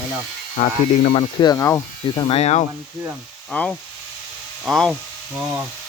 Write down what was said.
หาที่ดึงน้ำมันเครื่องเอา อยู่ทางไหนเอา น้ำมันเครื่อง เอา เอา งอ